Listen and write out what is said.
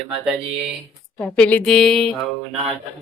માતાજી. ચા પી લીધી? હવ ના.